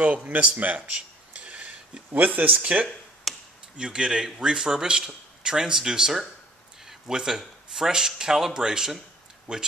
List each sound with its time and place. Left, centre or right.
0.3 s speech: right
1.3 s a sound: right
2.6 s speech: right
3.3 s tick-tock: centre
3.7 s a man's voice: right
9.5 s speech: right